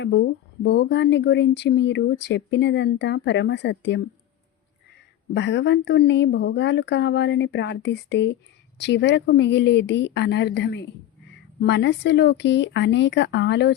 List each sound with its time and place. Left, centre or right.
0.0 s speech: left
5.3 s speech: left